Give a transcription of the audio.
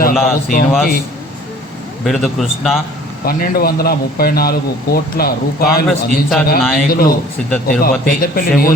శ్రీనివాస్, బిరుదు కృష్ణ, 1234 కోట్ల రూపాయలు కాంగ్రెస్ ఇన్ఛార్జ్ నాయకులు సిద్ధ తిరుపతి,